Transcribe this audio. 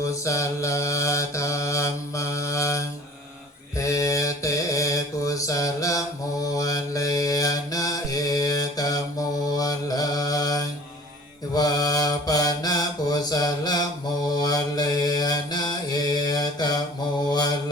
Kusalā dhammā, sabbe te kusalamūlena ekamūlā. Vā pana kusalamūlena ekamūlā,